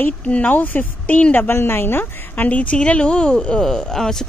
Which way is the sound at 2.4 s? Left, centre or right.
Left.